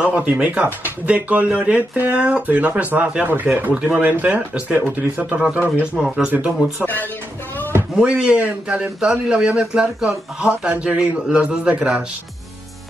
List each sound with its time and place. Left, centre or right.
0.0 s speech: right
5.9 s a man's voice: centre
6.2 s speech: right
8.0 s a man's voice: right